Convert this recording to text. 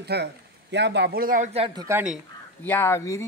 इथं या बाभुळगावच्या ठिकाणी या विहिरी.